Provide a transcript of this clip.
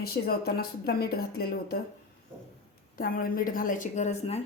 शिजवताना सुद्धा मीठ घातलेलं होतं, त्यामुळे मीठ घालायची गरज नाही.